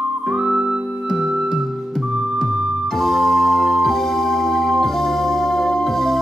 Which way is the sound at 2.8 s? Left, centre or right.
Centre.